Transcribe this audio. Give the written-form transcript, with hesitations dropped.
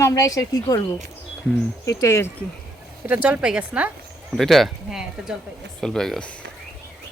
আমরা এসে কি করব, এটাই আর কি। এটা জলপাই গাছ না? এটা? হ্যাঁ, এটা জলপাই গাছ। জলপাই গাছ।